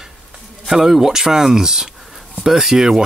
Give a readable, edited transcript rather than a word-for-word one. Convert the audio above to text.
Hello watch fans! Birth year.